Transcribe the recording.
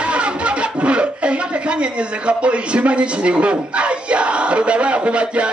Nga tekanyenyeze kaboyi. Simanyi kiriko. Aya. Lugaba akubajja.